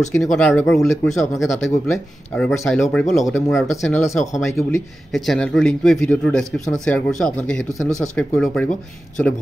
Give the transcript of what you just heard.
কোৰ্চখিনিৰ কথা আৰু এবাৰ উল্লেখ কৰিছোঁ, আপোনালোকে তাতে গৈ পেলাই আৰু এবাৰ চাই ল'ব পাৰিব। লগতে মোৰ আৰু এটা চেনেল আছে অসম IQ বুলি, সেই চেনেলটোৰ লিংকটো এই ভিডিঅ'টোৰ ডেছক্ৰিপশ্যনত শ্বেয়াৰ কৰিছোঁ, আপোনালোকে সেইটো চেনেলো ছাবস্ক্ৰাইব কৰি ল'ব পাৰিব। চ'।